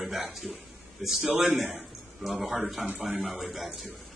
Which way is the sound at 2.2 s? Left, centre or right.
Centre.